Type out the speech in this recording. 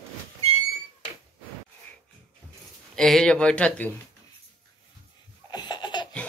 यही जो बैठा तू।